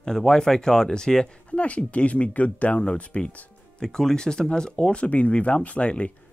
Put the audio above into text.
Now the Wi-Fi card is here and actually gives me good download speeds. The cooling system has also been revamped slightly.